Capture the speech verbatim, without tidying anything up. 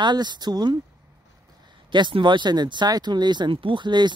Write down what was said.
Alles tun. Gestern wollte ich eine Zeitung lesen, ein Buch lesen.